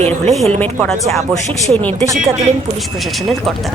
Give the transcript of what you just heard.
বের হলে হেলমেট পরা যে আবশ্যিক, সেই নির্দেশিকা দিলেন পুলিশ প্রশাসনের কর্তারা।